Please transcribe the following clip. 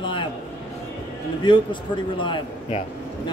Reliable. And the Buick was pretty reliable. Yeah.